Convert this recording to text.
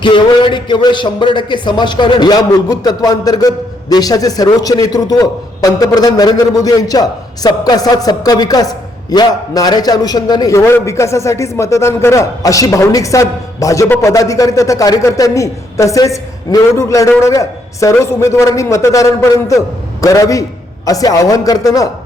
केवळ आणि केवळ 100% समाजकारण या मूलभूत तत्वांतर्गत देशाचे सर्वोच्च नेतृत्व पंतप्रधान नरेंद्र मोदी यांच्या सबका साथ सबका विकास या नाऱ्याच्या अनुषंगाने केवळ विकासासाठीच मतदान करा अशी भावनिक साथ भाजप पदाधिकारी तथा कार्यकर्त्यांनी तसेच निवडणूक लढवणाऱ्या सर्वच उमेदवारांनी मतदारांपर्यंत करावी असे आवाहन करताना.